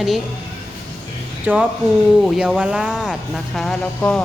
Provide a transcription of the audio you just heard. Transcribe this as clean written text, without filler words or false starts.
อันนี้ จ้อปูเยาวราชนะคะ แล้วก็